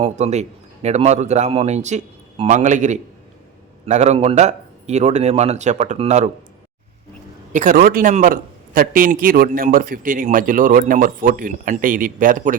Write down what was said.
అవుతుంది. నిడమర్రు గ్రామం నుంచి మంగళగిరి నగరం గుండా ఈ రోడ్డు నిర్మాణం చేపట్టనున్నారు. ఇక రోడ్డు నెంబర్ 13కి రోడ్డు నెంబర్ 15కి మధ్యలో రోడ్ నెంబర్ 14 అంటే ఇది బేతపూడి.